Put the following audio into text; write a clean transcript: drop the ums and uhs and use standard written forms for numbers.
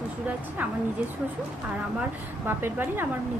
শ্বশুর আছে, আমার নিজের শ্বশুর, আর আমার বাপের বাড়ির আমার।